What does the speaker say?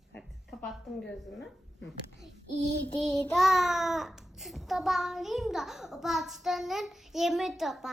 Hadi kapattım gözümü. İyi da süt bağlayayım da o pastanın yemi de.